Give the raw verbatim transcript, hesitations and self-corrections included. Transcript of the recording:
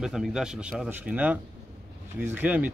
בית המקדש של השראת השכינה, שנזכה.